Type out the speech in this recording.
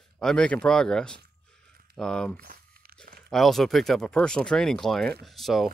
I'm making progress. I also picked up a personal training client, so